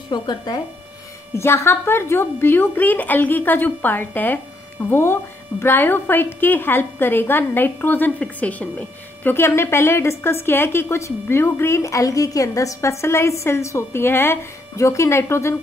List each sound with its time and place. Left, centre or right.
1.3 s a woman's voice: left
9.3 s a woman's voice: left
11.8 s a woman's voice: left
14.8 s a woman's voice: left